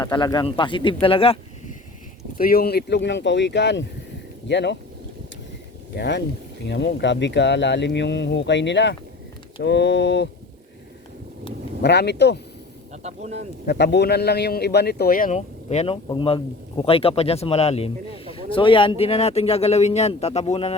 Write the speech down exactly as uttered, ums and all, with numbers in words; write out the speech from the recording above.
Talagang positive talaga. Ito yung itlog ng pawikan. Yan oh. Yan. Tingnan mo, grabe ka lalim yung hukay nila. So marami to. Tatabunan. Natabunan lang yung iba nito. Ayan oh. Ayan oh. Pag maghukay ka pa dyan sa malalim. So yan, di na natin gagalawin yan. Tatabunan.